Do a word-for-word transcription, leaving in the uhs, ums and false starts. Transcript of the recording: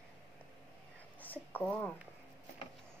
Сега.